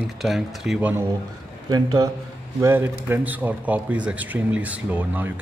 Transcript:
Inktank 310 printer, where it prints or copies extremely slow. Now you